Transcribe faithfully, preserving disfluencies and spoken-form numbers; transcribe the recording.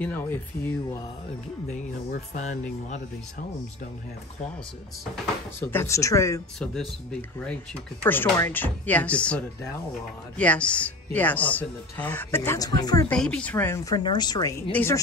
You know, if you, uh, they, you know, we're finding a lot of these homes don't have closets. So this would, That's true. So this would be great. You could for put storage. A, yes. You could put a dowel rod. Yes. yes. You know, up in the top. But that's why for a baby's room, for nursery. Yeah, these are.